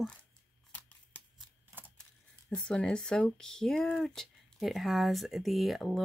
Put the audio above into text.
This one is so cute. It has the